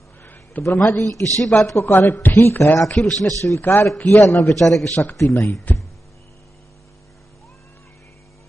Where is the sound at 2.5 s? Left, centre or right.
Left.